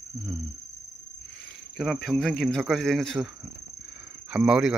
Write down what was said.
그럼 평생 김사까지 다녀서 한 마을이.